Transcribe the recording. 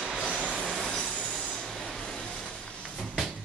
(no speech)